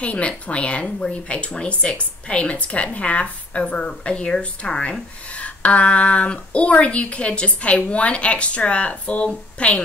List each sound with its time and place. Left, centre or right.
0.0 s speech: left